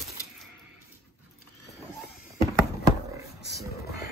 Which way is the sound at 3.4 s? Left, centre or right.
Left.